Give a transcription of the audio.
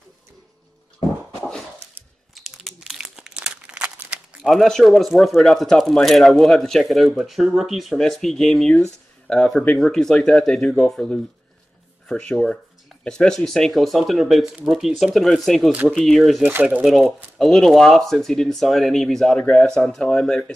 I'm not sure what it's worth right off the top of my head. I will have to check it out. But true rookies from SP Game Used, for big rookies like that, they do go for loot for sure. Especially Senko. Something about Senko's rookie year is just like a little off since he didn't sign any of his autographs on time.